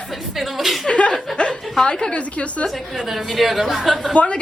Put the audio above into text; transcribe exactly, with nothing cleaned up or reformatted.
Benim Harika gözüküyorsun. Teşekkür ederim, biliyorum. Bu arada.